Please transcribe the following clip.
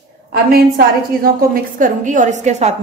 अब मैं इन सारी चीजों को मिक्स करूंगी और इसके साथ।